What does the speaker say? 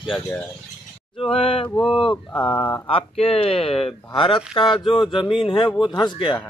किया गया है। जो है वो आपके भारत का जो ज़मीन है वो धंस गया है।